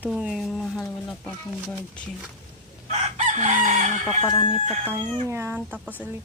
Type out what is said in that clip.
Ito eh, mahal, wala pa akong budget. Mapaparami pa tayo niyan. Tapos.